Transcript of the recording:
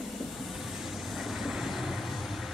(no speech)